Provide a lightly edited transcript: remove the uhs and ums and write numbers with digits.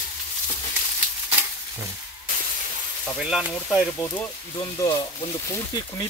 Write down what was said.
ತಾವೆಲ್ಲ ನೋಡ್ತಾ ಇರ್ಬೋದು, ಇದೊಂದು ಪೂರ್ತಿ ಕುಣಿ.